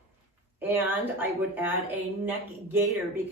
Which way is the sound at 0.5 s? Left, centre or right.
Centre.